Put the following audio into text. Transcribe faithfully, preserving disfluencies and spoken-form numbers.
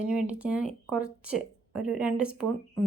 അതിന് വേണ്ടി ഞാൻ കുറച്ച് ഒരു രണ്ട് സ്പൂൺ.